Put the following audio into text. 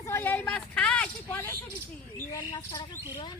এই মাছ খায় কি কলে শুনেছি। জিওল মাছ ছাড়াকে পুরো।